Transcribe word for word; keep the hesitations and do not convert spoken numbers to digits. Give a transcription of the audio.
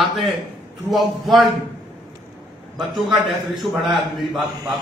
हैं through out world बच्चों का डेथ रेशियो बढ़ा है। अभी मेरी बात बात।